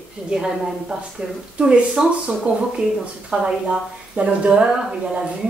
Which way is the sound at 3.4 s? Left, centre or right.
Right.